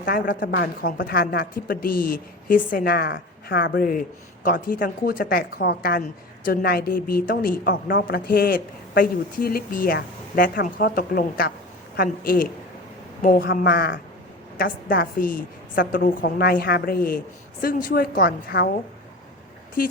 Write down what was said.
ใต้รัฐบาลของประธานาธิบดีฮิสเซนา ฮาเบร ก่อนที่ทั้งคู่จะแตกคอกัน จนนายเดบีต้องหนีออกนอกประเทศ ไปอยู่ที่ลิเบีย และทำข้อตกลงกับพันเอก โมฮัมมา กัสดาฟีศัตรูของนายฮาเบร ซึ่งช่วยก่อนเขา ที่